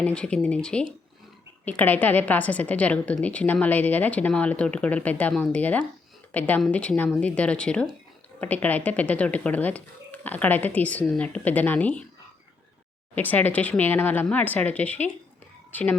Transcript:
నుంచి కింది నుంచి. ఇక్కడైతే అదే ప్రాసెస్ అయితే జరుగుతుంది. చిన్నమ్మ లేదు కదా, చిన్నమ్మ వాళ్ళ తోటి కోడలు పెద్దమ్మ ఉంది కదా, పెద్దమ్మ ఉంది చిన్నమ్మ ఉంది, ఇద్దరు వచ్చారు. బట్ ఇక్కడైతే పెద్ద తోటి కోడలుగా అక్కడైతే తీస్తున్నట్టు పెద్ద నాని. ఇటు సైడ్ వచ్చేసి మేఘన వాళ్ళమ్మ, అటు సైడ్ వచ్చేసి చిన్నమ్మ.